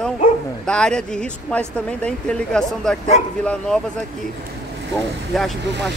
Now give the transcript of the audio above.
Da área de risco, mas também da interligação do arquiteto Vila Novas aqui com o Riacho do Machado.